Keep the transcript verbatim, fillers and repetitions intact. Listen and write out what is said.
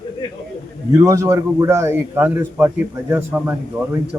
ఈ రోజు వరకు కూడా ఈ కాంగ్రెస్ పార్టీ ప్రజాస్వామ్యాన్ని గౌరవించే.